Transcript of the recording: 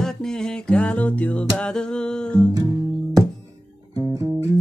लाग्ने कालो त्यो बादल।